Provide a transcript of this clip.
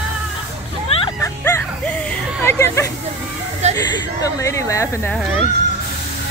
I can. The lady laughing at her.